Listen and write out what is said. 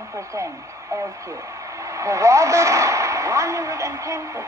LQ. The Robert 110.